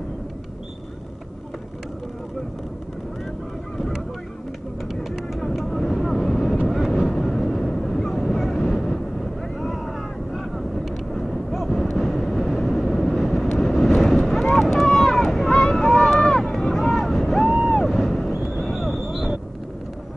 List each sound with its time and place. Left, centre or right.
3.7 s goose: centre
5.1 s vehicle: centre
7.0 s a sound: centre
9.6 s vehicle: centre
17.7 s boat: centre
18.4 s a sound: centre